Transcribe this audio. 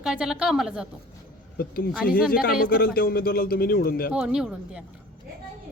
सकाळच्याला कामाला जातो. मग तुमची हे जे आणि संध्याकाळी कामं करेल त्या उमेदवाराला तुम्ही निवडून द्या. हो, निवडून द्या.